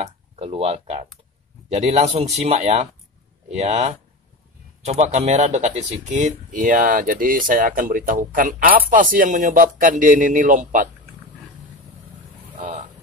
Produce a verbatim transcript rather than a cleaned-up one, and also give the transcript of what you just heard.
Keluarkan. Jadi langsung simak ya. Ya. Coba kamera dekati sedikit. Ya, jadi saya akan beritahukan apa sih yang menyebabkan dia ini, ini lompat. Nah.